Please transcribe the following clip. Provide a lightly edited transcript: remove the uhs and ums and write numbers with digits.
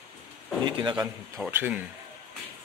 Nitina kan thawh thin.